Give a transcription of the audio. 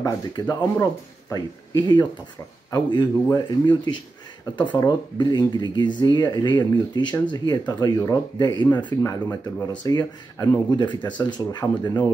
بعد كده أمراض. طيب إيه هي الطفرة أو إيه هو ال mutation؟ الطفرات بالإنجليزية اللي هي ال mutations هي تغيرات دائمة في المعلومات الوراثية الموجودة في تسلسل الحامض النووي.